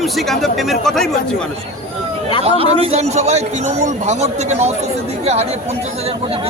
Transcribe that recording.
শিখ, আমি তো প্রেমের কথাই বলছি মানুষ। বিধানসভায় তৃণমূল ভাঙড় থেকে নওশাদ সিদ্দিকীকে হারিয়ে 50,000 ভোটে।